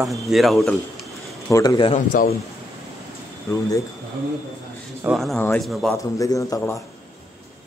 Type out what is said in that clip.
ये रहा hotel, hotel कह रहा हूँ, साबुन रूम देख। अब आना। हाँ इसमें बाथरूम देख कितना तगड़ा।